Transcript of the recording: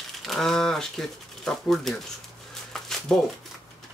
Ah, acho que tá por dentro. Bom,